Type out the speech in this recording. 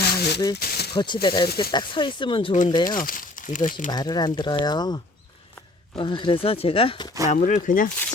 여기 거치대가 이렇게 딱 서 있으면 좋은데요. 이것이 말을 안 들어요. 그래서 제가 나무를 그냥